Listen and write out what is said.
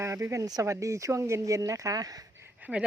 พี่เพนสวัสดีช่วงเย็นๆนะคะ ไม่ได้